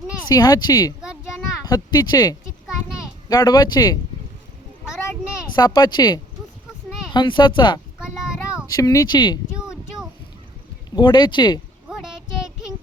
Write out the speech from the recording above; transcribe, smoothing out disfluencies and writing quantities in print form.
सिंहाची. गर्जना. हत्तीचे. चित्कारणे. गाढवाचे. ओरडणे. सापाचे. फुसफुसणे. हंसाचा. कलरव. चिमणीची. चू चू. घोड्याचे. घोड्याचे. खिंग.